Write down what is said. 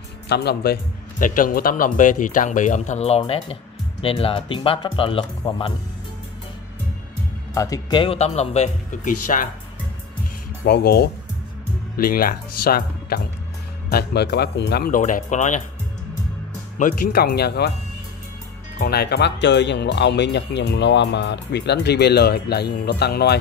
85V. Đặc trưng của 85V thì trang bị âm thanh loa nét nha, nên là tiếng bass rất là lực và mạnh. Thiết kế của 85V cực kỳ sang, vỏ gỗ liền lạc sang trọng. Đây, mời các bác cùng ngắm độ đẹp của nó nha. Mới kiến công nha các bác. Con này các bác chơi dòng loa Âu Mỹ Nhật, dòng loa mà đặc biệt đánh JBL hoặc là dòng loa tăng noi.